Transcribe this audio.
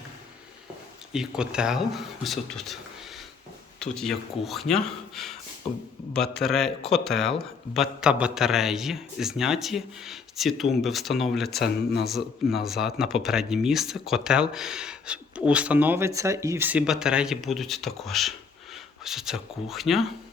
І котел. Ось отут. Тут є кухня, котел та батареї зняті. Ці тумби встановляться назад на попереднє місце. Котел установиться і всі батареї будуть також. Ось оця кухня.